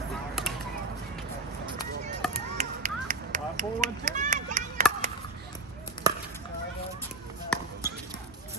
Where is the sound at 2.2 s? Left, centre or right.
Centre.